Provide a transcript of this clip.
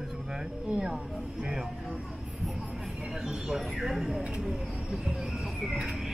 ちょうだい。いいよ。いいよ。